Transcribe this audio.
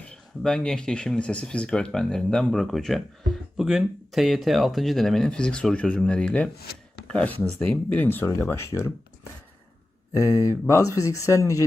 Ben Genç Değişim Lisesi fizik öğretmenlerinden Burak Hoca. Bugün TYT 6. denemenin fizik soru çözümleriyle karşınızdayım. Birinci soruyla başlıyorum. Bazı fiziksel